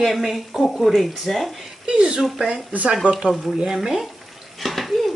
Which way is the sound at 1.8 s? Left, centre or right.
Right.